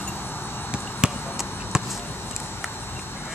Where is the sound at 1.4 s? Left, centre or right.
Left.